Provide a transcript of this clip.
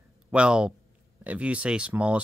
Well, if you say smallest